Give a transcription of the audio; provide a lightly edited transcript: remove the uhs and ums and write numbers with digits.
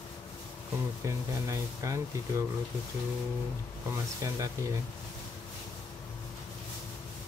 Kemudian saya naikkan di 27, sekian tadi ya.